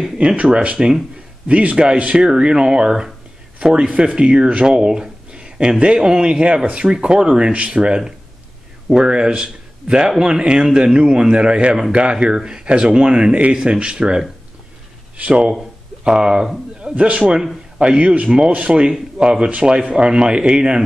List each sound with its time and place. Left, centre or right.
0.4 s speech: right
1.5 s speech: right
16.1 s speech: centre
16.9 s speech: right